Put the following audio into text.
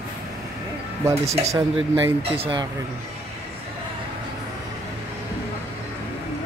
Bali 690 sa akin.